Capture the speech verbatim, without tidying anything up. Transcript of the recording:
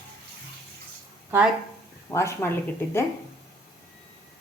ಕಾಯಿ ವಾಶ್ ಮಾಡಲಿಕ್ಕೆ ಇಟ್ಟಿದ್ದೆ.